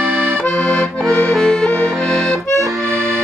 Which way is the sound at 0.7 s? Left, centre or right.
Centre.